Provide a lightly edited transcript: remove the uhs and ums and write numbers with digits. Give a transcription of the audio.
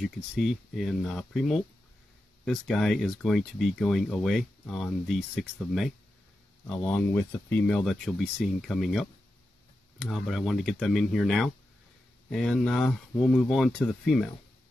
You can see in premolt, this guy is going to be going away on the 6th of May, along with the female that you'll be seeing coming up. But I wanted to get them in here now, and we'll move on to the female.